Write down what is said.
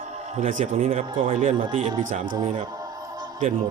เวลาเสียบตรงนี้นะครับ ก็ให้เลื่อนมาที่ MP3 ตรงนี้นะครับ เลื่อนโหมด